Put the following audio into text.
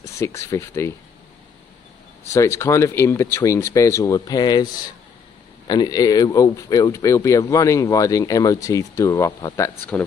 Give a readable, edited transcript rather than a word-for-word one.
650. So it's kind of in between spares or repairs, and it'll be a running, riding MOT doer-upper. That's kind of